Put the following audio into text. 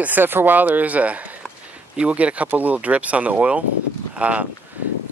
It's set for a while, you will get a couple little drips on the oil.